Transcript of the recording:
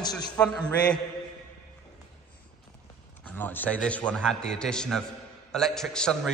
Sensors front and rear. And like I say, this one had the addition of electric sunroof.